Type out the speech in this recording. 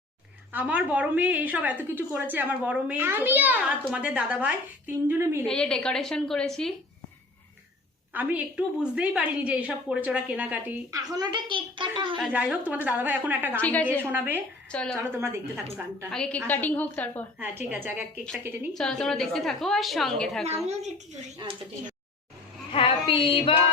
আমার বড় মেয়ে এইসব এত কিছু করেছে, আমার বড় মেয়ে, ছোট মেয়ে আর তোমাদের দাদা ভাই তিনজনে মিলে। এই যে ডেকোরেশন করেছি। আমি একটু বুঝতেই পারিনি যে এইসব করেছে ওরা কেনাকাটি। এখন ওটা কেক কাটা হয়। তা যাই হোক, তোমাদের দাদা ভাই এখন একটা গান গেয়ে শোনাবে। চলো। চলো তোমরা দেখতে থাকো গানটা। আগে কেক কাটিং হোক তারপর। হ্যাঁ ঠিক আছে, আগে কেকটা কেটে নিই। চলো তোমরা দেখতে থাকো আর সঙ্গে থাকো। আমিও একটু ধরি। আচ্ছা ঠিক আছে। হ্যাপি।